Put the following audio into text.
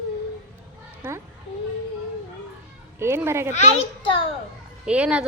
ಹಾಂ, ಏನು ಬರೆಯಕತ್ತಿ? ಏನದು?